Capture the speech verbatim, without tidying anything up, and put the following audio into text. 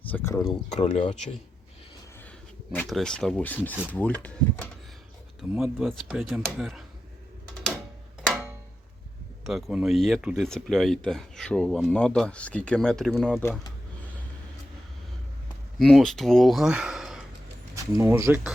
Це крол- кролячий на триста вісімдесят вольт. Автомат двадцять п'ять ампер. Так воно і є. Туди цепляєте, що вам треба, скільки метрів треба. Мост Волга, ножик.